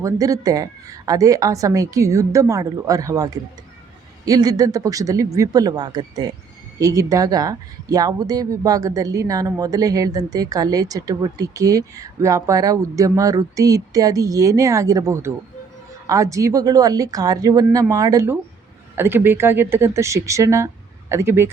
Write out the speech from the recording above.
ಹೊಂದಿರುತ್ತೆ, ಅದೇ ಆ ಸಮಯಕ್ಕೆ ಯುದ್ಧ ಮಾಡಲು ಅರ್ಹವಾಗಿರುತ್ತೆ. ಇಲ್ಲದಿದ್ದಂಥ ಪಕ್ಷದಲ್ಲಿ ವಿಫಲವಾಗುತ್ತೆ. ಹೀಗಿದ್ದಾಗ ಯಾವುದೇ ವಿಭಾಗದಲ್ಲಿ ನಾನು ಮೊದಲೇ ಹೇಳಿದಂತೆ ಕಲೆ, ಚಟುವಟಿಕೆ, ವ್ಯಾಪಾರ, ಉದ್ಯಮ, ವೃತ್ತಿ ಇತ್ಯಾದಿ ಏನೇ ಆಗಿರಬಹುದು, ಆ ಜೀವಗಳು ಅಲ್ಲಿ ಕಾರ್ಯವನ್ನು ಮಾಡಲು ಅದಕ್ಕೆ ಬೇಕಾಗಿರ್ತಕ್ಕಂಥ ಶಿಕ್ಷಣ, ಅದಕ್ಕೆ.